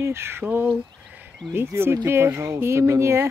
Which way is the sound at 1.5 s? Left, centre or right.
Right.